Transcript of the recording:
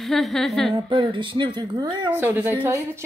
Better to sniff the ground. So did I tell you the